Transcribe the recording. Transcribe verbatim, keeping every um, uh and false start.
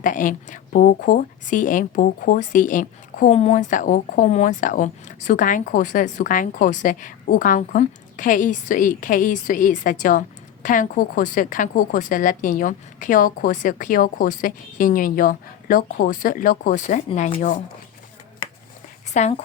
တအိမ်ဘိုးခိုစီအိမ်ဘိုးခိုစီအိမ်ခိုမွန်းစအိုခိုမွန်းစအိုစုကိုင်းခိုဆွစုကိုင်းခိုဆွဦးခေါင်းခွန်ခဲဤဆွဤခဲဤဆွဤစကြောခန့်ခိုခိုဆွခန့်ခိုခိုဆွလက်ပြင်ယောခယောခိုဆွခယောခိုဆွရင်ညွန်ယောလောခိုဆွလောခိုဆွနန်ယောစန်း။